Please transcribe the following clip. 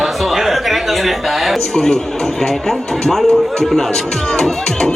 ಕೊಣ್ಣೂರ್, ಗಾಯಕ ಮಾಳು ನಿಪನಾಳ್.